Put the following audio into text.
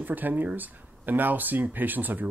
For 10 years, and now seeing patients of your